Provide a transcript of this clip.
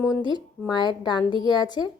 মন্দির মায়ের ডান দিকে আছে।